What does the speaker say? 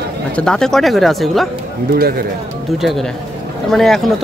আচ্ছা, দাঁতে কয়টা করে আছে এগুলা? দুইটা করে। দুইটা করে, তার মানে এখনো তো।